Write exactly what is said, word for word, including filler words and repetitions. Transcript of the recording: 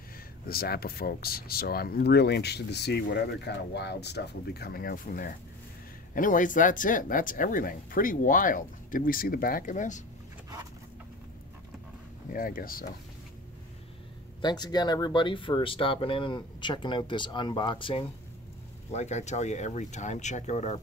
The Zappa folks. So I'm really interested to see what other kind of wild stuff will be coming out from there. Anyways, that's it. That's everything. Pretty wild. Did we see the back of this? Yeah, I guess so. Thanks again, everybody, for stopping in and checking out this unboxing. Like I tell you every time, check out our